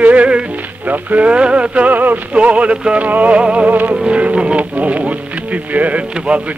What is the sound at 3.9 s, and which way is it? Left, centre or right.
Speech, right.